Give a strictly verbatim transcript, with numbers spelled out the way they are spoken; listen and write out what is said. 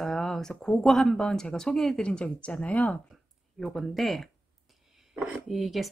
그래서 그거 한번 제가 소개해 드린 적 있잖아요. 요건데 이게.